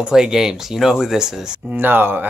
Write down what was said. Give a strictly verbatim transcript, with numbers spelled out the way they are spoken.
Play games. You know who this is. No.